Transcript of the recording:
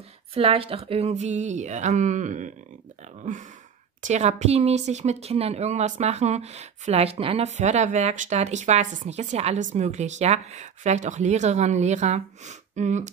Vielleicht auch irgendwie therapiemäßig mit Kindern irgendwas machen, vielleicht in einer Förderwerkstatt, ich weiß es nicht, ist ja alles möglich, ja. Vielleicht auch Lehrerinnen, Lehrer.